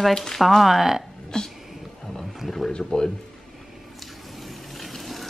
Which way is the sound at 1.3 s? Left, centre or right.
Left.